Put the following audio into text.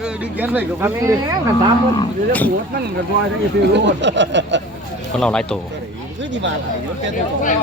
ดึงแขนไปกับ ทำเองกัน30,000เดี๋ยวจะปวดมันก็บ่ได้ซื้อรถ คนเราหลายตัว คือที่มาหลายเดี๋ยวแกตัว